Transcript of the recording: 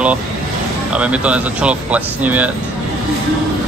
Aby mi to nezačalo plesnivět.